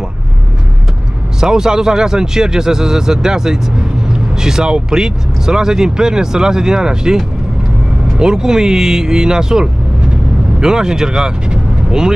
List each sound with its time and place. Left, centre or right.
1.4 s speech: centre
8.2 s speech: centre